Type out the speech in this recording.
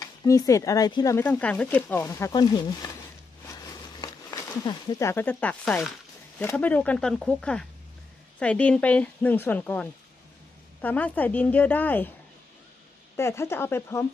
มีเศษอะไรที่เราไม่ต้องการก็เก็บออกนะคะ ก้อนหิน นะคะยายจ๋าก็จะตักใส่ เดี๋ยวเข้าไปดูกันตอนคลุกค่ะ ใส่ดินไปหนึ่งส่วนก่อน สามารถใส่ดินเยอะได้ แต่ถ้าจะเอาไปพร้อม